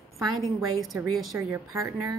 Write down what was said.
Finding ways to reassure your partner.